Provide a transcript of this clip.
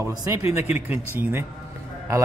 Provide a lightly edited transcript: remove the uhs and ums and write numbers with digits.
Sempre naquele cantinho, né?